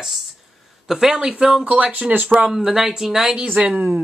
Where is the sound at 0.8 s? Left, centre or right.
Centre.